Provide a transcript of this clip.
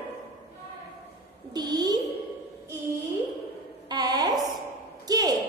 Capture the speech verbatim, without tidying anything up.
D E S K.